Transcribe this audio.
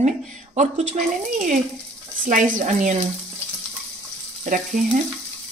में, और कुछ मैंने ना ये स्लाइस्ड अनियन रखे हैं।